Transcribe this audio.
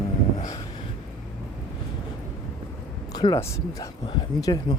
큰일 났습니다. 뭐 이제 뭐.